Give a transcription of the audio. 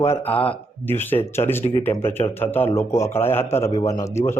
આ દિવસે 40 degree temperature થતાં લોકો અકળાયા હતા. રવિવારનો દિવસ.